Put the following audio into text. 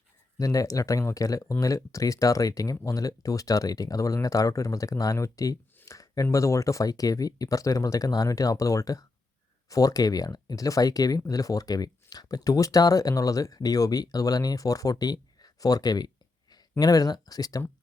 ഇതിന്റെ ലെറ്ററിങ് നോക്കിയാൽ ഒന്നിൽ 3 സ്റ്റാർ റേറ്റിങ്ങും ഒന്നിൽ 2 സ്റ്റാർ റേറ്റിംഗ്. അതുപോലെ തന്നെ താഴോട്ട് വരുമ്പോഴത്തേക്ക് 480 വോൾട്ട് 5 kV, ഇപ്പുറത്ത് വരുമ്പോഴത്തേക്ക് 440 വോൾട്ട് 4 kV ആണ്. ഇതിൽ 5 kVയും ഇതിൽ 4 kV. അപ്പോൾ 2 സ്റ്റാർ എന്നുള്ളത് DOB, അതുപോലെ തന്നെ 440 4 kV ഇങ്ങനെ വരുന്ന സിസ്റ്റം.